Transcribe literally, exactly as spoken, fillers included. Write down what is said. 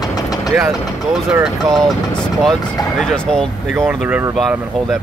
Yeah, those are called spuds. They just hold, they go into the river bottom and hold that.